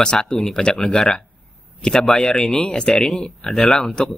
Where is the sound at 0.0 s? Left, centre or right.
Centre.